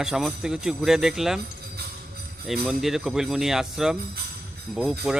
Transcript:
সমস্ত কিছু ঘুরে দেখলাম। এই মন্দিরে কপিলমুনি আশ্রম বহু।